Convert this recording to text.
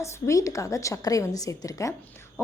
ஸ்வீட்டுக்காக சர்க்கரை வந்து சேர்த்துருக்கேன்.